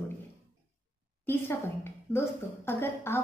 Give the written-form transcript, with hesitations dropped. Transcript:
तीसरा पॉइंट दोस्तों, अगर आप